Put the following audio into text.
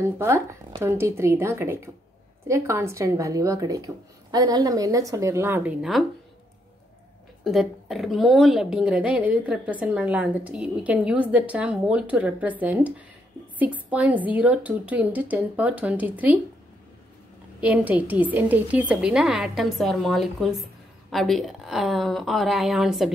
10 power 23 தான் கிடைக்கும். சரியா? கான்ஸ்டன்ட் வேல்யூவாக கிடைக்கும். அதனால நம்ம என்ன சொல்லிடலாம் அப்படின்னா, இந்த மோல் அப்படிங்கிறத எதுக்கு ரெப்ரசன்ட் பண்ணலாம்? அந்த we can use the term mole to represent 6.022 into 10 power 23 entities. Entities அப்படின்னா atoms R molecules அப்படி ஆர் அயான்ஸ்.